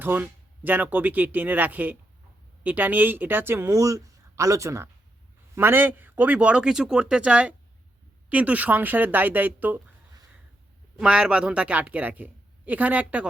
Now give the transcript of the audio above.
বাঁধন যেন কবিকে টেনে রাখে। এটা নিয়েই, এটা হচ্ছে মূল আলোচনা। মানে কবি বড় কিছু করতে চায়, কিন্তু সংসারের দায় দায়িত্ব, মায়ার বাঁধন তাকে আটকে রাখে। এখানে একটা।